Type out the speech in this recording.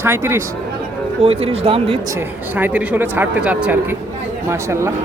37, 35 দাম দিচ্ছে, 37 হলে ছাড়তে চাচ্ছে আর কি। মাশাল্লাহ।